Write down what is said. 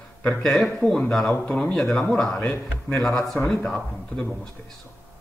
Perché fonda l'autonomia della morale nella razionalità appunto dell'uomo stesso.